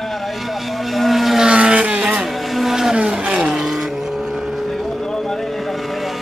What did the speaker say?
Ahí está Pablo. Segundo Amarelle, tercero.